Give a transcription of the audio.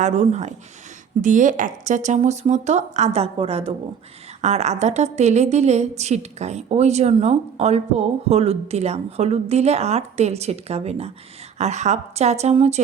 দারুণ হয়। দিয়ে 1 চা চামচ মতো আদা কোড়া দেবো। আর আদাটা তেলে দিলে ছিটকায়, ওই জন্য অল্প হলুদ দিলাম। হলুদ দিলে আর তেল ছিটকাবে না। আর হাফ চা চামচ।